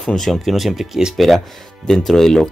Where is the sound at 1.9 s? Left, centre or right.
Centre.